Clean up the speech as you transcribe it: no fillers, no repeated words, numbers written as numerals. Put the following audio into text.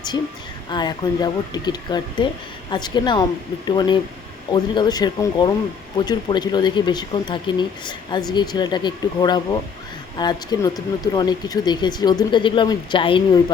আর এখন যাব টিকিট কাটতে। আজকে না একটু মানে ওদিনকে তো সেরকম গরম প্রচুর পড়েছিল দেখে বেশিক্ষণ থাকিনি। আজকে ছেলেটাকে একটু ঘোরাবো। আর আজকে নতুন নতুন অনেক কিছু দেখেছি, ওদিনকে যেগুলো আমি যাইনি ওই।